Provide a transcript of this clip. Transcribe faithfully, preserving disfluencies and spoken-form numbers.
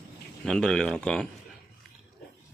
நண்பர்களே வணக்கம்.